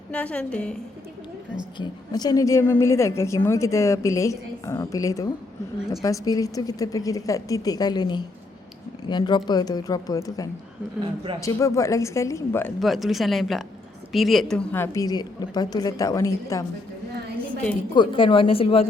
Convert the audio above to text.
Dah cantik. Okey. Macam mana dia memilih tak? Okey, mula kita pilih, pilih tu. Lepas pilih tu, kita pergi dekat titik colour ni. Yang dropper tu kan. Brush. Cuba buat lagi sekali, buat tulisan lain pula. Period tu. Ha, period. Lepas tu letak warna hitam. Okey. Ikutkan warna seluar tu.